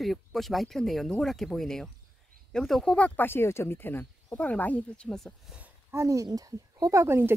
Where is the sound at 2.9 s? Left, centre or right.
Left.